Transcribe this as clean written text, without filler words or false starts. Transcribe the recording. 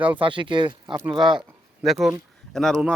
চাষিকে আপনারা দেখুন, এনার।